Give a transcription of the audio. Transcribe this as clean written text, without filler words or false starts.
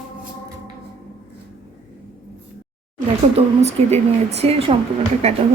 দেখো তরমুজ কেটে নিয়েছি, সম্পূর্ণটা কাটা।